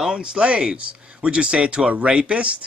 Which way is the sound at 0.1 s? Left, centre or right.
Right.